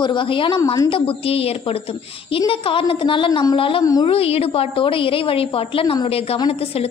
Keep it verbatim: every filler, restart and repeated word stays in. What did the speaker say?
ஒரு வகையான மந்த புத்தியை ஏற்படுத்தும். இந்த காரணத்தினால நம்மளால் முழு ஈடுபாட்டோட இறை வழிபாட்டில் நம்மளுடைய கவனத்தை செலுத்த.